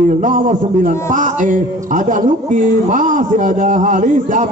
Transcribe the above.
Nomor 9 Pak E, ada Lucky, masih ada Haris.